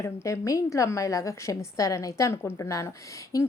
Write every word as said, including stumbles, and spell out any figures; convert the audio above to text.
ఉంటే మీ ఇంట్లో అమ్మాయిలాగా క్షమిస్తారని అయితే అనుకుంటున్నాను.